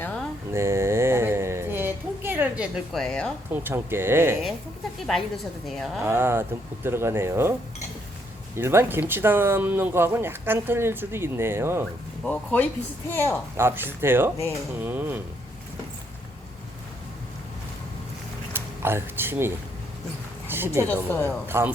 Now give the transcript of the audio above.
그다음에 네. 이제 통깨를 이제 넣을 거예요. 통참깨. 네, 통깨 많이 넣으셔도 돼요. 아, 듬뿍 들어가네요. 일반 김치 담는 거하고는 약간 틀릴 수도 있네요. 뭐 거의 비슷해요. 아, 비슷해요? 네. 아유, 침이. 다 묻혀졌어요. 너무. 다음.